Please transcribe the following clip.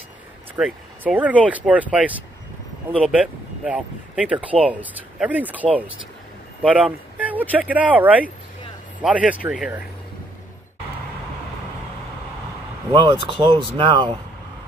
It's great. So we're going to go explore this place a little bit. Well, I think they're closed. Everything's closed. But yeah, we'll check it out, right? Yeah. A lot of history here. Well, it's closed now.